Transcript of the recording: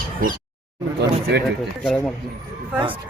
First.